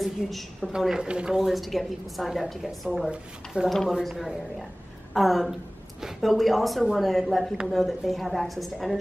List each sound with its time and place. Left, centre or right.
0.0 s a woman's voice: centre
0.7 s a woman's voice: centre
3.6 s speech: centre
3.9 s a woman's voice: centre